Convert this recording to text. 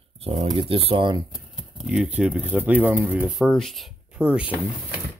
So I get this on YouTube because I believe I'm going to be the first person.